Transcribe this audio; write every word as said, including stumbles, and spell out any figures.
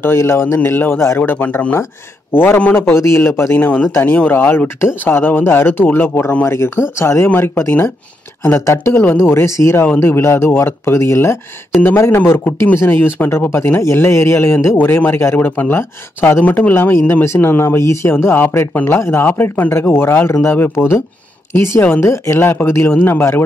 இல்லை வந்து நெல்லை வந்து அறுவடை பண்ணுறோம்னா ஓரமான பகுதியில் பார்த்தீங்கன்னா வந்து தனியாக ஒரு ஆள் விட்டுட்டு ஸோ அதை வந்து அறுத்து உள்ளே போடுற மாதிரி இருக்குது. ஸோ அதே மாதிரி பார்த்தீங்கன்னா அந்த தட்டுகள் வந்து ஒரே சீராக வந்து விழாது ஓரத் பகுதிகளில். இந்த மாதிரி நம்ம ஒரு குட்டி மிஷினை யூஸ் பண்ணுறப்ப பார்த்தீங்கன்னா எல்லா ஏரியாலையும் வந்து ஒரே மாதிரி அறுவடை பண்ணலாம். ஸோ அது மட்டும் இல்லாமல் இந்த மிஷினை நம்ம ஈஸியாக வந்து ஆப்ரேட் பண்ணலாம். இதை ஆப்ரேட் பண்ணுறதுக்கு ஒரு ஆள் இருந்தாவே போதும், ஈஸியாக வந்து எல்லா பகுதியிலும் வந்து நம்ம அறுவடை.